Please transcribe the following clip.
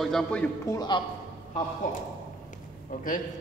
For example, you pull up half court, okay?